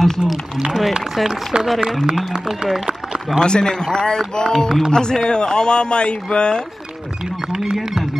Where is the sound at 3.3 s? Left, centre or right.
Centre.